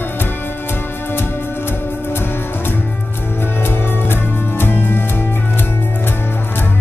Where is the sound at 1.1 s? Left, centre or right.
Left.